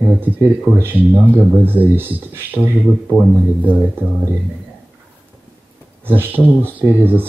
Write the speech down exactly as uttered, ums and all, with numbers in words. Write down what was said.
И вот теперь очень много будет зависеть, что же вы поняли до этого времени. За что вы успели зацепиться.